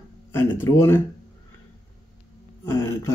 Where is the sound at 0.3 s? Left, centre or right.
Centre.